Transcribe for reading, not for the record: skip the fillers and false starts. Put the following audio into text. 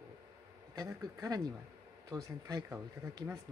いただくからには当然対価をいただきます。